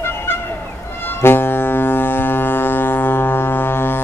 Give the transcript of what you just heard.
(no speech)